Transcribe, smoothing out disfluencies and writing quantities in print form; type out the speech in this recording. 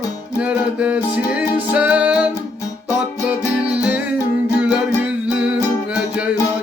Neredesin sen? Tatlı dillim, güler yüzlüm, ceylan.